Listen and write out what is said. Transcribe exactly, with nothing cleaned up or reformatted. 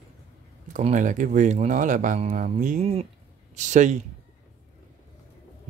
Con này là cái viền của nó là bằng miếng xi.